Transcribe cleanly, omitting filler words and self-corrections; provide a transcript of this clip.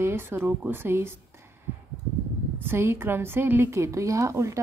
स्वरों को सही सही क्रम से लिखे। तो यहाँ उल्टा।